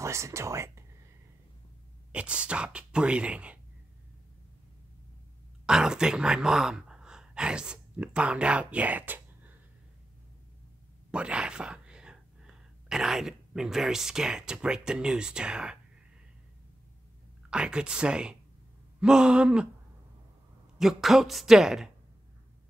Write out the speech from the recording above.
Listen to it. It stopped breathing. I don't think my mom has found out yet. But I've been very scared to break the news to her. I could say, "Mom, your coat's dead."